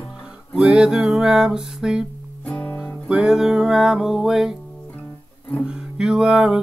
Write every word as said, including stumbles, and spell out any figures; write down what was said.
Whether I'm asleep, whether I'm awake, you are a